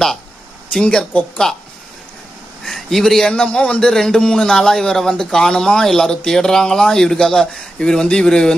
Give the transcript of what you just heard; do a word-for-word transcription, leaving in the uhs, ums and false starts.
Singer கொக்கா. இவர் என்னமோ வந்து ரெண்டு மூணு நாளாக இவரை வந்து காணுமா, எல்லாரும் தேடுறாங்களாம் இவருக்காக. இவர் வந்து இவர்.